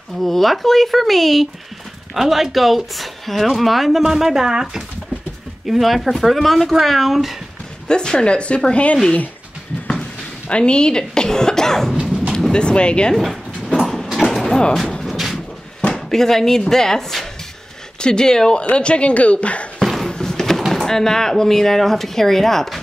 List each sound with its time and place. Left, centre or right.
0.2 s speech: centre
7.9 s speech: centre
10.5 s speech: centre
13.1 s speech: centre
13.7 s sliding door: centre
15.0 s a sound: centre
15.9 s speech: centre; by 19.7 s left
19.8 s a sound: centre
20.1 s a sound: centre
20.7 s speech: centre